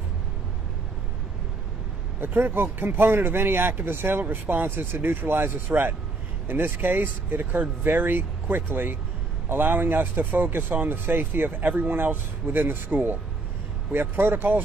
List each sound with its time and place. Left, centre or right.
2.1 s speech: right